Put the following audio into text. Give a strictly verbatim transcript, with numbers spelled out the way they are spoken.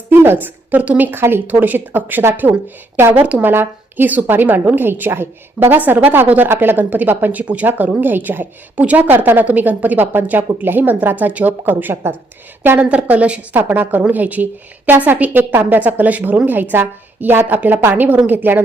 नसतीलच तर तुम्ही खाली थोडीशी अक्षदा ठेवून त्यावर तुम्हाला ही सुपारी मांडून घ्यायची आहे. बघा, सर्वात अगोदर आपल्याला गणपती बाप्पांची पूजा करून घ्यायची आहे. पूजा करताना तुम्ही गणपती बाप्पांच्या कुठल्याही मंत्राचा जप करू शकतात. त्यानंतर कलश स्थापना करून घ्यायची. त्यासाठी एक तांब्याचा कलश भरून घ्यायचा. यात आपल्याला पाणी भरून घेतल्यानंतर.